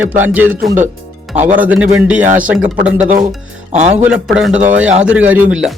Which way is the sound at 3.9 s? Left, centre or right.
Centre.